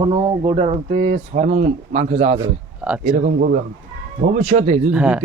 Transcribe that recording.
এখনো গরুটাতে 6 মণ মাংস যাওয়া যাবে। এরকম গরু এখন ভবিষ্যতে যদি।